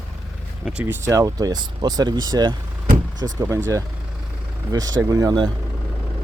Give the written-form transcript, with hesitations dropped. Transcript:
Oczywiście auto jest po serwisie. Wszystko będzie wyszczególnione.